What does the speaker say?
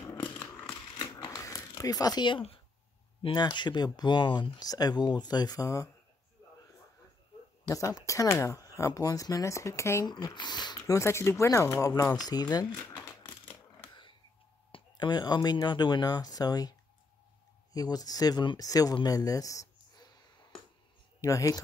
Pretty fast here. And that should be a bronze overall so far. Next up, Canada, our bronze medalist who was actually the winner of last season. I mean not the winner, sorry. He was a silver medalist. You know, here